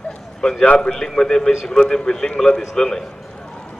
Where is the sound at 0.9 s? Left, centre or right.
Centre.